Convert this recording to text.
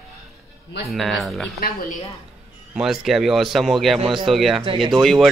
नया मस्त मस्त वाला। कितना बोलेगा? मस्त क्या, अभी औसम हो गया, मस्त हो गया, ये दो ही वर्ड।